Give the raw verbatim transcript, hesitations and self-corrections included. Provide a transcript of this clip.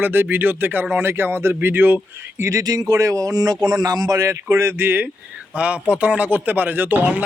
দেয় ভিডিওতে, কারণ অনেকে আমাদের ভিডিও এডিটিং করে অন্য কোনো নাম্বার অ্যাড করে দিয়ে আহ, প্রতারণা করতে পারে, যেহেতু অনলাইন।